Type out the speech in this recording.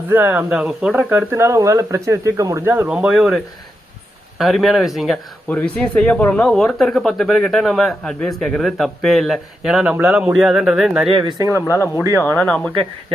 அந்த அவங்க சொல்கிற கருத்துனால உங்களால் பிரச்சனை தீர்க்க முடிஞ்சால் அது ரொம்பவே ஒரு அருமையான விஷயங்க. ஒரு விஷயம் செய்ய போறோம்னா ஒருத்தருக்கு 10 பேர்கிட்ட நம்ம அட்வைஸ் கேட்கறது தப்பே இல்லை. ஏன்னா நம்மளால முடியாதுன்றது நிறைய விஷயங்கள் நம்மளால முடியும். ஆனால் நமக்கு